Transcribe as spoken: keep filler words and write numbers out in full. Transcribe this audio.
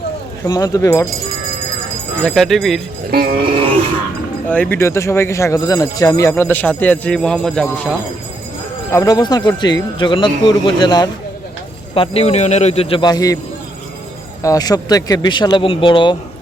সম্মানিত ভিউয়ার্স, জাকা টিভির এই ভিডিওতে সবাইকে স্বাগত জানাচ্ছি। আমি আপনাদের সাথে আছি মোহাম্মদ জাবু শাহ। আমরা অবস্থান করছি জগন্নাথপুর উপজেলার পাটলি ইউনিয়নের ঐতিহ্যবাহী সবথেকে বিশাল এবং বড়।